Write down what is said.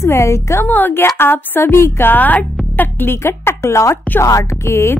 Welcome हो गया आप सभी का टकली का टकला चाट के।